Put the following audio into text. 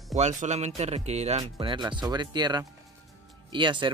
Cual solamente requerirán ponerla sobre tierra y hacer.